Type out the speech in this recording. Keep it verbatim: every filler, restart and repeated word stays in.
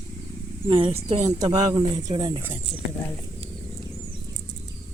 మెరుస్తూ ఎంత బాగున్నాయో చూడండి ఫ్రెండ్స్ ఇక్కడ రాళ్ళు.